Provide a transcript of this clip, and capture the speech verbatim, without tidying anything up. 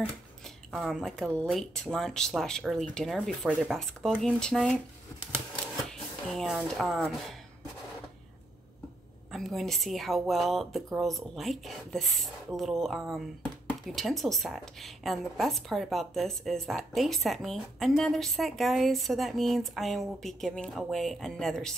Um, like a late lunch slash early dinner before their basketball game tonight. And um, I'm going to see how well the girls like this little um, utensil set. And the best part about this is that they sent me another set, guys. So that means I will be giving away another set.